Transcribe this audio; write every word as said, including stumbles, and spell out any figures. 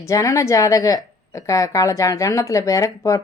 ஜனன ஜாதக க கால ஜ ஜனனத்தில் பிறக்க.